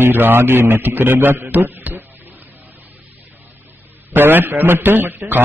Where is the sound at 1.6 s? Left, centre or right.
Right.